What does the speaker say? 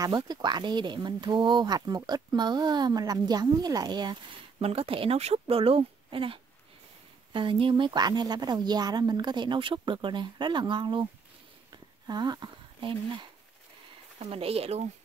Bớt cái quả đi để mình thu hoạch một ít mớ mình làm giống với lại mình có thể nấu súp đồ luôn. Đây nè. Như mấy quả này là bắt đầu già ra mình có thể nấu súp được rồi nè, rất là ngon luôn. Đó, đây nữa nè. Mình để vậy luôn.